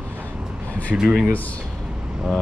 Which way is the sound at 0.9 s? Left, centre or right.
Centre.